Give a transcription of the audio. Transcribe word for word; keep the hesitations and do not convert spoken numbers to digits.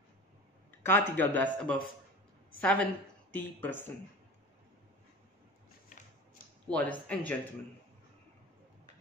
K thirteen above seventy percent. Ladies and gentlemen.